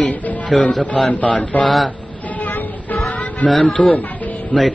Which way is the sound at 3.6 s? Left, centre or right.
Left.